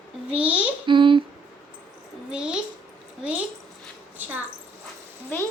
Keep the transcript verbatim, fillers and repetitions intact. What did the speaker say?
V. ఉమ్. వి వి చ వి.